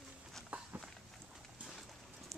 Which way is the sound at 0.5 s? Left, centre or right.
Right.